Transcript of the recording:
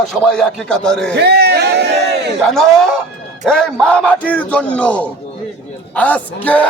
সবাই একই কাতারে। কেন? এই মা মাটির জন্য আজকে।